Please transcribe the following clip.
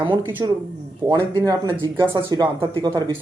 এমন কিছু অনেক দিনের আপনার জিজ্ঞাসা ছিল আধ্যাত্মিকতার বিষয়।